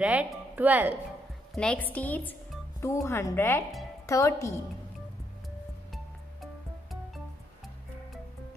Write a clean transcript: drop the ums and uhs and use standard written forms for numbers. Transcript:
212. Next is 213.